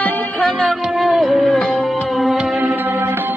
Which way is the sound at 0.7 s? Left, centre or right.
Centre.